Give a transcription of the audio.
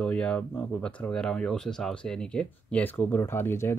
या कोई पत्थर वगैरह हो या उस हिसाब से, यानी कि या इसको ऊपर उठा लिया जाए।